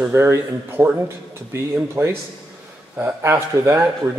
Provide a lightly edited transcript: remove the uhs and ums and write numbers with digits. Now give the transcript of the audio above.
Are very important to be in place. After that, we're